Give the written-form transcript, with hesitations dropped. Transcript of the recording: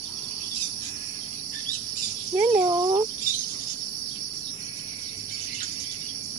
Yan o.